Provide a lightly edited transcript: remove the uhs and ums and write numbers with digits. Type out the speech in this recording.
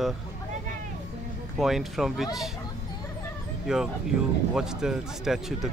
Point from which you watch the statue, the